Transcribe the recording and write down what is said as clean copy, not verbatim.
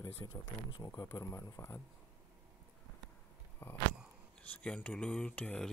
Semoga bermanfaat. Sekian dulu dari.